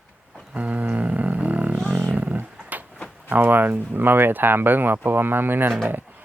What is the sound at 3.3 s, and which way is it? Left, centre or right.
Speech, right.